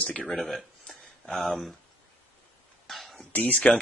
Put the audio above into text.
To get rid of it. Dscunk